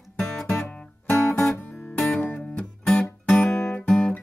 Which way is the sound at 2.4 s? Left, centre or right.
Centre.